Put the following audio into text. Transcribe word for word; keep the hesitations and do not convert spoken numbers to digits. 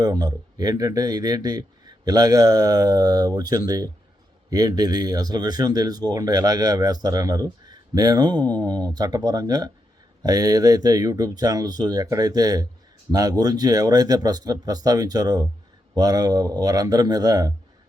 ఉన్నారు. ఏంటంటే ఇదేంటి ఇలాగా వచ్చింది, ఏంటిది అసలు విషయం తెలుసుకోకుండా ఎలాగా వేస్తారన్నారు. నేను చట్టపరంగా ఏదైతే యూట్యూబ్ ఛానల్స్ ఎక్కడైతే నా గురించి ఎవరైతే ప్రస్త ప్రస్తావించారో వారు వారందరి మీద.